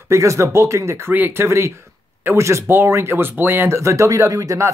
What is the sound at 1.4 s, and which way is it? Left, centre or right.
Speech, right.